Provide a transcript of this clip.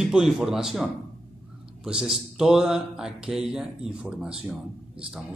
Tipo de información? Pues es toda aquella información, estamos